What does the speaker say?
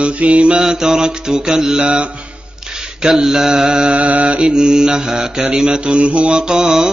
فيما تركت. كلا إنها كلمة هو.